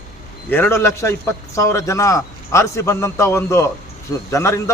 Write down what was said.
2,20,000 ಜನ ಆರಿಸಿ ಬಂದಂಥ ಒಂದು ಜನರಿಂದ.